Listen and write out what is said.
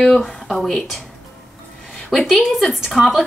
Oh wait. With these, it's complicated.